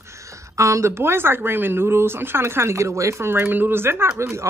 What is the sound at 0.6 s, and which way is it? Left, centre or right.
Speech, right.